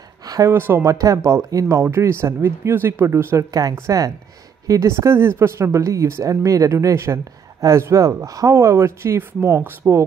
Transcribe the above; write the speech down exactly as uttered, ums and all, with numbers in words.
Hwaeomsa Temple in Mount Jirisan with music producer Kang San. He discussed his personal beliefs and made a donation as well. However, Chief Monk spoke.